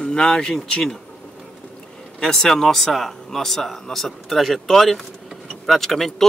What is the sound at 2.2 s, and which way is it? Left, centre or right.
A man's voice, centre.